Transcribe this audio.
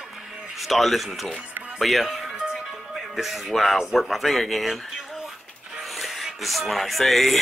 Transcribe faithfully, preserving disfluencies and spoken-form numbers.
Start listening to them. But yeah, this is when I work my finger again. This is when I say.